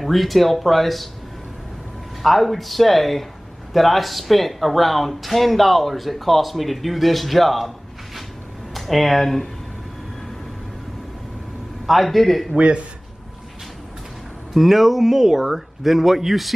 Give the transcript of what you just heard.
Retail price. I would say that I spent around $10 it cost me to do this job, and I did it with no more than what you see.